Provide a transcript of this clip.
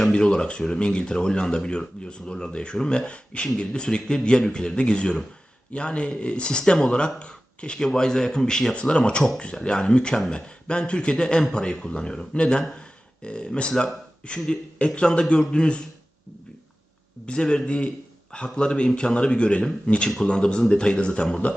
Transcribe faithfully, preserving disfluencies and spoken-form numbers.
Biri olarak söylüyorum. İngiltere, Hollanda biliyor, biliyorsunuz oralarda yaşıyorum ve işim gereği de sürekli diğer ülkelerde geziyorum. Yani e, sistem olarak keşke Wise'a yakın bir şey yapsalar ama çok güzel. Yani mükemmel. Ben Türkiye'de Enpara'yı kullanıyorum. Neden? E, mesela şimdi ekranda gördüğünüz bize verdiği hakları ve imkanları bir görelim. Niçin kullandığımızın detayı da zaten burada.